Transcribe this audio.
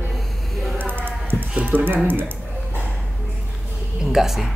Strukturnya aneh nggak? Enggak sih.